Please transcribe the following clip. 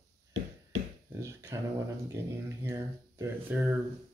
Is kind of what I'm getting here. They're